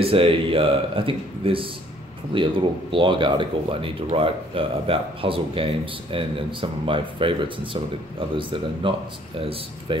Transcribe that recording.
I think there's probably a little blog article I need to write about puzzle games and some of my favorites and some of the others that are not as